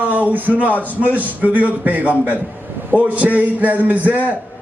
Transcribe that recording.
Avucunu açmış duruyor peygamber. O şehitlerimize.